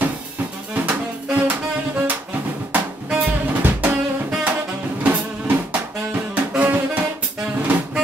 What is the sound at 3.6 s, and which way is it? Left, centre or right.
Music, right.